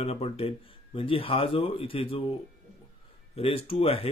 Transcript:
Upon 10. म्हणजे हा जो इथे जो रेज टू आहे.